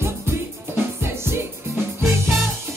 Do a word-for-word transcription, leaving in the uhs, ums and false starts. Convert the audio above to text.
Freak, c'est chic. Freak out.